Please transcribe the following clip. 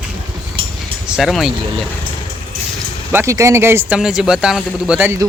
શરમાઈ ગયો લે. બાકી કંઈ નહીં ગાઈસ, તમને જે બતાવવાનું તે બધું બતાવી દીધું.